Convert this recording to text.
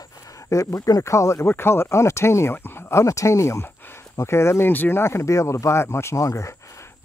We're going to call it, we'll call it unobtainium. Unobtainium. Okay, that means you're not going to be able to buy it much longer.